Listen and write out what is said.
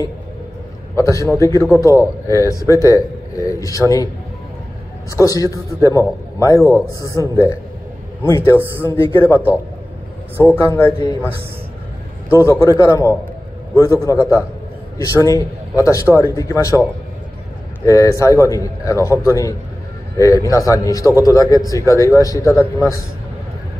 私のできることを、全て、一緒に少しずつでも前を進んで、向いて進んでいければと、そう考えています。どうぞこれからもご遺族の方、一緒に私と歩いていきましょう。最後に本当に、皆さんに一言だけ追加で言わせていただきます。